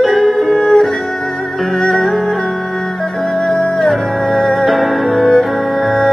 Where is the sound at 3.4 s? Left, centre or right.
Centre.